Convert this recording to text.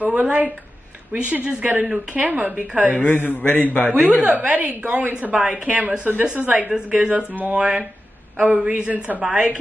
But we're like, we should just get a new camera because we was already going to buy a camera. So this gives us more of a reason to buy a